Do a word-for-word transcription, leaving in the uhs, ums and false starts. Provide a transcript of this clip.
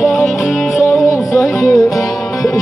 Sağ olsaydı.